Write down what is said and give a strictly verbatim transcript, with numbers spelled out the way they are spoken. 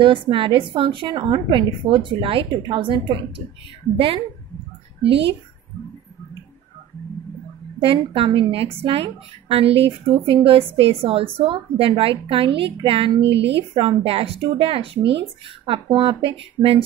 Marriage function on twenty-fourth July two thousand twenty. Then leave, then come in next line and leave two finger space also. Then write kindly grant me leave from dash to dash, means आपको वहाँ पे mention.